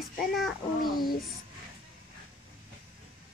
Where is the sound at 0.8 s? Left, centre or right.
Left.